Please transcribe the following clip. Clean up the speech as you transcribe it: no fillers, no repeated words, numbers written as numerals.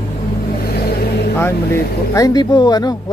Ay, maliit po. Ay, hindi po, ano,